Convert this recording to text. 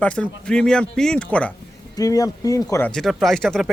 Percent premium print করা, যেটার প্রাইসটা আপনারা।